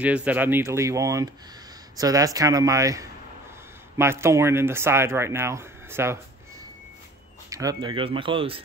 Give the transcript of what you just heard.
Is that I need to leave on. So that's kind of my thorn in the side right now. So, oh, there goes my clothes.